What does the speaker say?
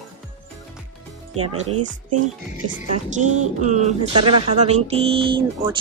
Y a ver este que está aquí, está rebajado a 28.